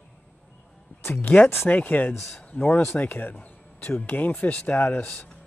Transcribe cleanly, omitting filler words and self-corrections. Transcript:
To get snakeheads, northern snakehead, to a game fish status,